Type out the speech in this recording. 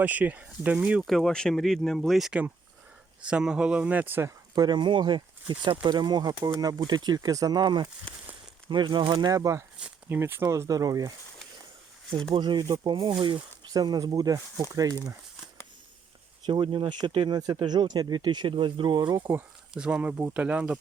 Ваші домівки, вашим рідним, близьким. Саме головне — це перемоги. І ця перемога повинна бути тільки за нами. Мирного неба і міцного здоров'я. З Божою допомогою все в нас буде Україна. Сьогодні у нас 14 жовтня 2022 року. З вами був Толян. До